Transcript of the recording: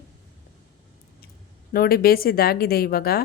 ನೋಡಿ, ಬೇಯಿಸಿದ್ದಾಗಿದೆ ಇವಾಗ.